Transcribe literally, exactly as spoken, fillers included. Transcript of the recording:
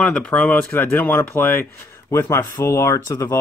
Wanted the promos because I didn't want to play with my full arts of the